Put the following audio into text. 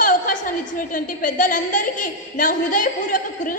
అవకాశాన్ని ఇచ్చినటువంటి పెద్దలందరికీ నా హృదయపూర్వక.